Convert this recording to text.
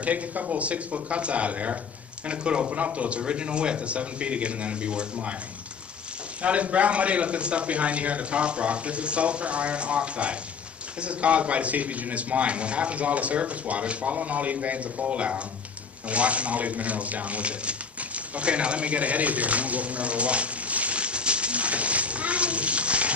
Take a couple of 6-foot cuts out of there, and it could open up to its original width of 7 feet again, and then it'd be worth mining. Now this brown muddy looking stuff behind you here in the top rock, this is sulfur iron oxide. This is caused by the seepage in this mine. What happens, all the surface water is following all these veins of coal down and washing all these minerals down with it. Okay, now let me get ahead of you here and we'll go for another walk.